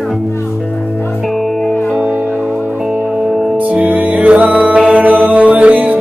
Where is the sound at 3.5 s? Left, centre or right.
Right.